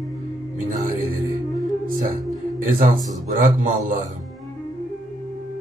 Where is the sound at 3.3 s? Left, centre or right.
Right.